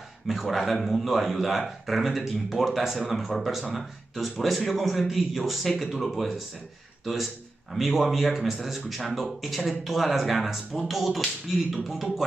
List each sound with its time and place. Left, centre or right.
0.3 s speech: centre
7.7 s speech: centre